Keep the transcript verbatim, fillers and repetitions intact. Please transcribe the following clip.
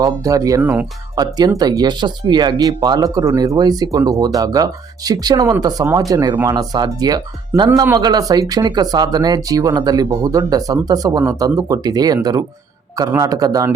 ಜವಾಬ್ದಾರಿಯನ್ನು ಅತ್ಯಂತ ಯಶಸ್ವಿಯಾಗಿ ಪಾಲಕರು ನಿರ್ವಹಿಸಿಕೊಂಡು ಹೋದಾಗ ಶಿಕ್ಷಣವಂತ ಸಮಾಜ ನಿರ್ಮಾಣ ಸಾಧ್ಯ. ನನ್ನ ಮಗಳ ಶೈಕ್ಷಣಿಕ ಸಾಧನೆ ಜೀವನದಲ್ಲಿ ಬಹುದೊಡ್ಡ ಸಂತಸವನ್ನು ತಂದುಕೊಟ್ಟಿದೆ ಎಂದರು. ಕರ್ನಾಟಕ ದಾಂಡೇಲಿ.